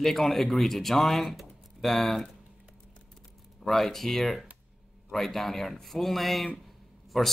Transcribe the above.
Click on agree to join. Then right here, write down your full name. For